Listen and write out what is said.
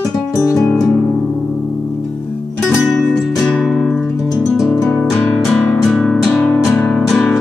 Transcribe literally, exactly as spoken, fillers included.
(no speech)